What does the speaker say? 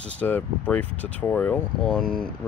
Just a brief tutorial on